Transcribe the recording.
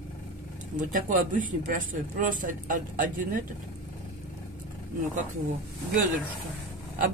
Вот такой обычный, простой. Просто один этот, ну как его, бедрышко.